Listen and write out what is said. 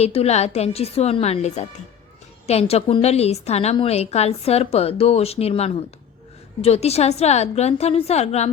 केतूला त्यांची सोन मानले जाते. त्यांच्या कुंडली स्थानामुळे कालसर्प दोष निर्माण होतो. ज्योतिषशास्त्रात ग्रंथानुसार.